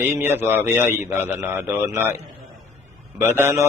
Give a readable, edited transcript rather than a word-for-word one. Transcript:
မြတ်စွာဘုရား၏ သာသနာတော်၌ Pasanno